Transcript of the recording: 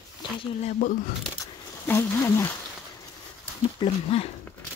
Trái dưa leo bự. Đây nữa cả nhà. Núp lùm ha.